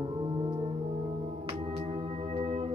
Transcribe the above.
(no speech)